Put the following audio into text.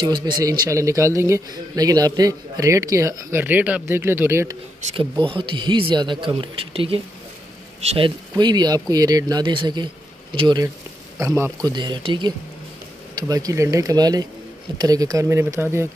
उसमें से इंशाल्लाह निकाल देंगे। लेकिन आपने रेट के अगर रेट आप देख ले तो रेट इसका बहुत ही ज़्यादा कम रेट है, ठीक है। शायद कोई भी आपको ये रेट ना दे सके जो रेट हम आपको दे रहे हैं, ठीक है। तो बाकी लंडे कमा ले, तरह का कार मैंने बता दिया।